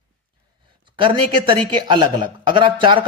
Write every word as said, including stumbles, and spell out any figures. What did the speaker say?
करने के तरीके अलग अलग। अगर आप चार का